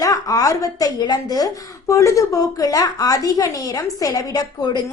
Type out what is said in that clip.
ஆர்வத்தை இழந்து பொழுதுபோக்குல அதிக நேரம் செலவிடக்கூடுங்க.